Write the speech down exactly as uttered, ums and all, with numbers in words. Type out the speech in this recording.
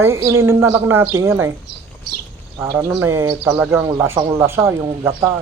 Ay ininim na lang natin yan ay. Para nun eh talagang lasang-lasa yung gata.